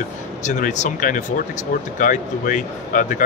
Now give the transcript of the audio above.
generate some kind of vortex or to guide the way the